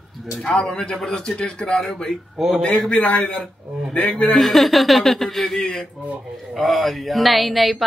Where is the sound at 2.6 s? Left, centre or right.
Left.